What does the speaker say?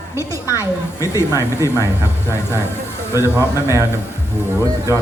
มิติใหม่ มิติใหม่มิติใหม่ครับใช่ใช่โดยเฉพาะแม่แมวเนี่ยโหสุดยอด